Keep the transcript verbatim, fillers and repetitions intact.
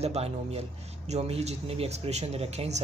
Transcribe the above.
The binomial. जो हमें ये जितने भी एक्सप्रेशन रखे हैं इन।